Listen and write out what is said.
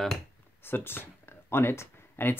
sit on it, and